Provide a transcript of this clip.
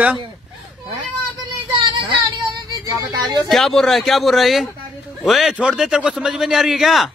क्या बोल रहा है, क्या बोल रहा है ये? ओए छोड़ दे, तेरे को समझ में नहीं आ रही है क्या?